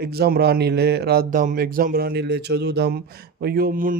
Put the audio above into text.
Exam రానీలే రాద్దాం, exam రానీలే చదువుదాం, అయ్యో 3.